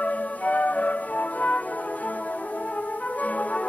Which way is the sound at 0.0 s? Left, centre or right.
Left.